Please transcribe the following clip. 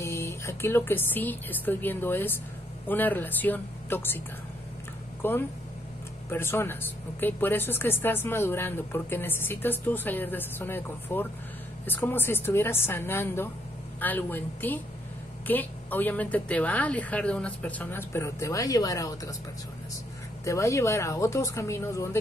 Aquí lo que sí estoy viendo es una relación tóxica con personas, ¿ok? Por eso es que estás madurando, porque necesitas tú salir de esa zona de confort. Es como si estuvieras sanando algo en ti que obviamente te va a alejar de unas personas, pero te va a llevar a otras personas. Te va a llevar a otros caminos donde